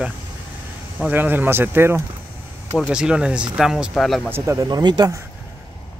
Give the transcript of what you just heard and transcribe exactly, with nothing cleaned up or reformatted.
Vamos a llevarnos el macetero porque así lo necesitamos para las macetas de Normita.